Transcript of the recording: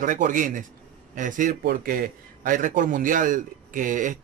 Récord Guinness. Es decir, porque hay récord mundial que